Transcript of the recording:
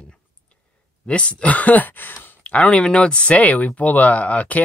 This, I don't even know what to say. We pulled a